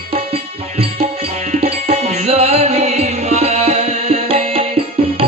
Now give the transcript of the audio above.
Jani Mane.